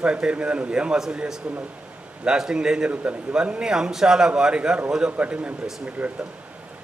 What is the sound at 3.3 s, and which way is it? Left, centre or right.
A man's voice, centre.